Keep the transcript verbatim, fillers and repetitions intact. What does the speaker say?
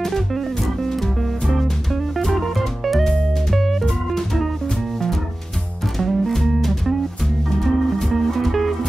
(no speech)